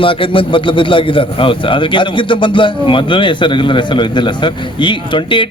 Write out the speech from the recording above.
ನಾಲ್ಕೈದು ಮಂದಿ ಬದಲಾಗಿದ್ದಾರೆ. ಹೌದು ಸರ್, ಅದಕ್ಕಿಂತ ಅದಕ್ಕಿಂತ ಮೊದಲ? ಮೊದಲು ರೆಗ್ಯುಲರ್ SLO ಇದ್ದಿಲ್ಲ ಸರ್. ಈ 28.